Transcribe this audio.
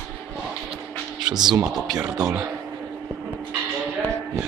Przez zooma to pierdolę.